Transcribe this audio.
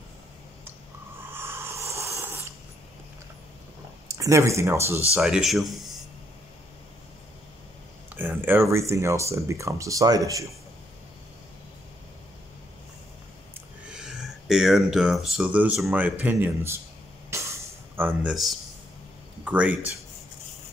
And everything else is a side issue. And everything else then becomes a side issue. And so those are my opinions on this great